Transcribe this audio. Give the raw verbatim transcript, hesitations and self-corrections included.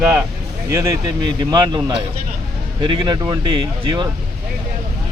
ఏదైతే మీ డిమాండ్లు ఉన్నాయో, పెరిగినటువంటి జీవన.